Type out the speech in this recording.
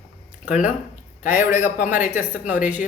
कळलं? काय एवढ्या गप्पा मारायचे असतात नवऱ्याशी?